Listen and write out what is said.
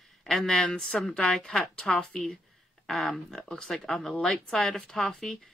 And then some die cut toffee that looks like on the light side of toffee.